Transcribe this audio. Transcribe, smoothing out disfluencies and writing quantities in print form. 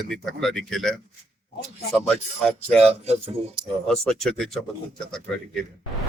त्यांनी तक्रारी केल्या, संभाजी पार्कच्या अस्वच्छतेच्या बद्दलच्या तक्रारी केल्या.